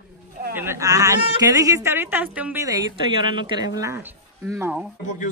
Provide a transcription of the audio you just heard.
Ah, ¿qué dijiste ahorita? Hazte un videíto y ahora no querés hablar. No.